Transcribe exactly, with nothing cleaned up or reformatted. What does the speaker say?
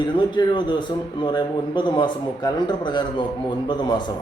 ഇരുന്നൂറ്റി എഴുപത് ദിവസം എന്ന് പറയുമ്പോൾ ഒൻപത് മാസം, കലണ്ടർ പ്രകാരം നോക്കുമ്പോൾ ഒൻപത് മാസമാണ്.